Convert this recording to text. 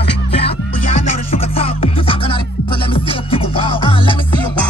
Yeah, I know that you can talk. You talking all that, but let me see if you can walk. Let me see you walk.